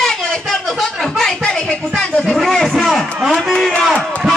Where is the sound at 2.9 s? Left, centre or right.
Centre.